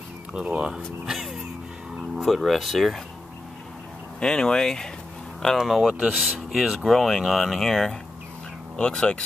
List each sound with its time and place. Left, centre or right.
0.3 s speech: centre
1.1 s music: centre
2.1 s speech: centre
4.2 s speech: centre
5.6 s speech: centre
8.7 s speech: centre